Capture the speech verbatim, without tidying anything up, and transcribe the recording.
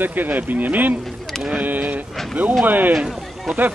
סקר בנימין, והוא כותב.